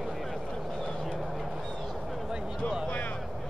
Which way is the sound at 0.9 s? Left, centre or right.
Centre.